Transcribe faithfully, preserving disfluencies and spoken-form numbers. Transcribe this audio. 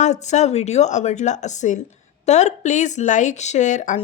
आजचा व्हिडिओ आवडला असेल तर please like, share आणि.